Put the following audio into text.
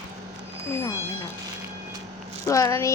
ไม่น่าไม่น่า ส่วนอันนี้